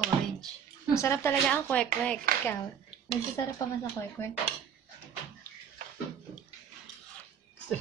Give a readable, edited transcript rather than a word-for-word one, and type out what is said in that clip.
Orange. Masarap talaga ang kwek-kwek. Ikaw, nagsasarap pa ba sa kwek-kwek?